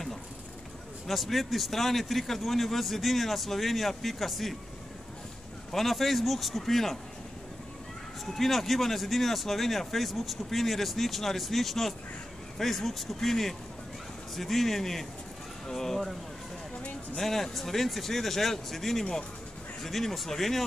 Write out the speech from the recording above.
Na spletni strani www.zedinjenaslovenija.si, pa na Facebook skupinah Gibanja Zedinjena Slovenija, Facebook skupini Resnična resničnost, Facebook skupini Zedinjeni, ne, Slovenci vseh dežel, Zedinimo Slovenijo.